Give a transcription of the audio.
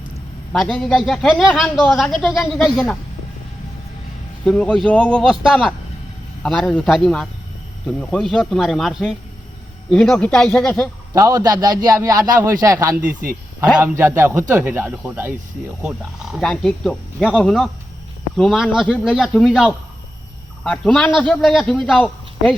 বাদে জিগাইছে, "কেনে কান্দো?" আগে তো ইখান জিগাইছে না। তুমি কইছো, "অউ অবস্থা আমার, আমারে জুতা দি মার।" তুমি কইছো, তুমারে মারছে, ইখানো কিতা আইছে গেছে? তাও দাদাজি, আমি আধা পয়সায় কান্দিছি। হারামজাদা কত হেরান করাইছে, খোদা। জান ঠিক তো। দেখো হুনো, তুমার নসিব লইয়া তুমি যাও, আর তুমার নসিব লইয়া তুমি যাও। এই।